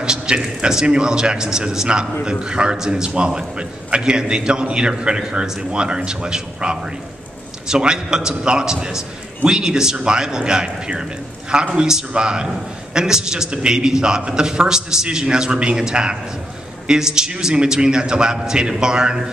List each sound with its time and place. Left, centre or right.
0.0 s a man's voice: right